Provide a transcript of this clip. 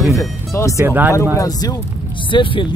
Então, assim, ó, para o Brasil ser feliz.